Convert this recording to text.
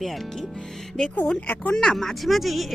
আর কি। দেখুন এখন না মাঝে মাঝেই।